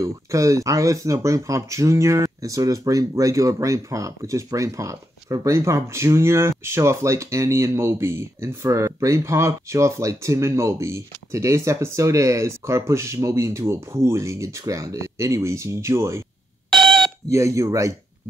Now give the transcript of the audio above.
Because I listen to BrainPop Jr. and so does regular BrainPop, which is BrainPop. For BrainPop Jr., show off like Annie and Moby. And for BrainPop, show off like Tim and Moby. Today's episode is Car pushes Moby into a pool and gets grounded. Anyways, enjoy. Yeah, you're right.